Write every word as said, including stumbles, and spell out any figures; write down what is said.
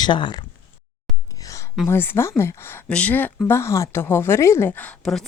Шар. Ми з вами вже багато говорили про.